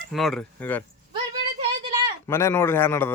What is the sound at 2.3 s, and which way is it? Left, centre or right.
Speech, centre.